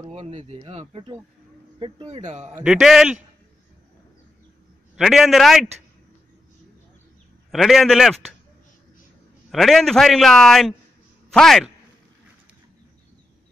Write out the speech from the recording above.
One ఇది పెట్టు పెట్టు ఈడ. Detail. Ready on the right. Ready on the left. Ready on the firing line. Fire.